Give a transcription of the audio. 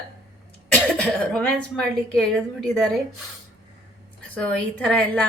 Romance ಮಾಡಲಿಕ್ಕೆ ಇಳಿದ್ಬಿಟ್ಟಿದ್ದಾರೆ. So ಈ ಥರ ಎಲ್ಲ.